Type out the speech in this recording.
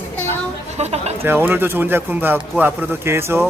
자, 오늘도 좋은 작품 봤고 앞으로도 계속.